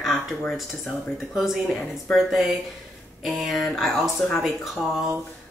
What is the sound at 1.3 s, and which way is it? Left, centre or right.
Speech, centre.